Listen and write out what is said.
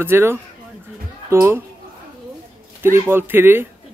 0 2 333।